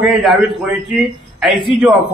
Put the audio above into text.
गए जावेद कुरैशी, ऐसी जो।